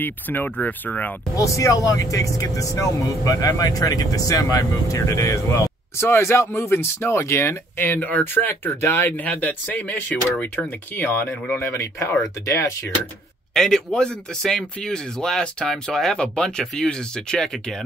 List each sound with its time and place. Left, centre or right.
0.0 s speech: left
1.3 s speech: left
11.7 s speech: left
13.5 s speech: centre